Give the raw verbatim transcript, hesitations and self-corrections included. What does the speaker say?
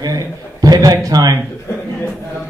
Okay. Payback time.